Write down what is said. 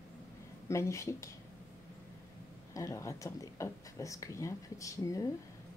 Magnifique. Alors attendez, hop, parce qu'il y a un petit nœud.